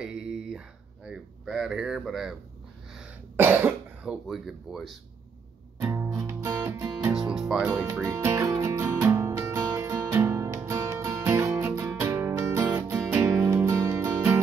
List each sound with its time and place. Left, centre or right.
0.0 s a sound: centre
2.0 s speech: centre
3.3 s cough: right
4.3 s speech: centre
5.8 s music: right
6.1 s music: right
7.2 s music: centre
8.0 s speech: right
8.5 s music: right
13.4 s music: centre
13.7 s music: right